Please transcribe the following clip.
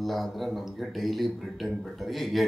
ಇಲ್ಲ ಅಂದರೆ ನಮಗೆ daily bread and ಬಟರ್ಗೆ.